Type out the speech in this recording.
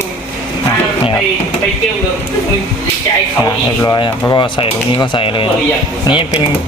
นี่ครับ ไปเกี่ยวกับใจเขา เรียบร้อยนะแล้วก็ใส่ตรงนี้ก็ใส่เลย นี่เป็น